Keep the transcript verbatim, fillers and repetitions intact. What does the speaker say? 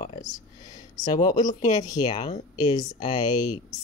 So what we're looking at here is a